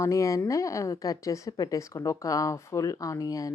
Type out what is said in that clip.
Onion cut చేసి పెట్టేసుకోండి. ఒక ఫుల్ ఆనియన్.